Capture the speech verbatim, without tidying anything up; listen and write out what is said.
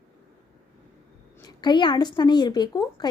ಕೈ ಆಡಿಸ್ತಾನೆ ಇರಬೇಕು. ಕೈ.